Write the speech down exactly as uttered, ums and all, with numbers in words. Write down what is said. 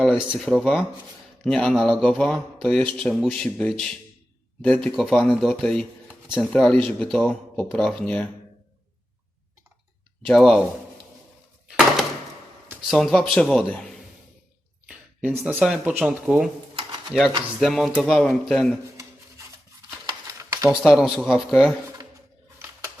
Jest cyfrowa, nie analogowa, to jeszcze musi być dedykowany do tej centrali, żeby to poprawnie działało. Są dwa przewody. Więc na samym początku, jak zdemontowałem ten, tą starą słuchawkę,